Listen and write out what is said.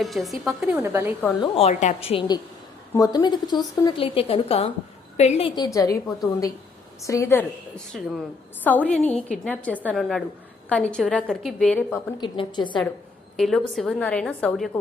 చేసి పక్కనే ఉన్న బెల్ ఐకాన్లో ఆల్ ట్యాప్ చేయండి. మొత్తం మీదకు చూసుకున్నట్లయితే కనుక పెళ్ళైతే జరిగిపోతుంది. శ్రీధర్ శౌర్యని కిడ్నాప్ చేస్తానన్నాడు, కానీ చివరాఖరికి వేరే పాపను కిడ్నాప్ చేశాడు. ఈలోపు శివనారాయణ శౌర్యకు